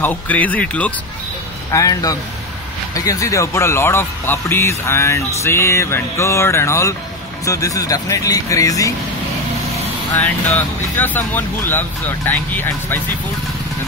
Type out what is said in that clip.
How crazy it looks. And you can see they have put a lot of papdis and sev and curd and all. So this is definitely crazy. And if you are someone who loves tangy and spicy food, then